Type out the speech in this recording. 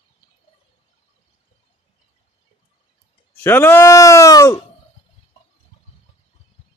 Şenol!